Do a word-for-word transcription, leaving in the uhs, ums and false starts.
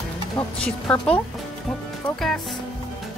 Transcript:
Oh, she's purple. Oh, focus.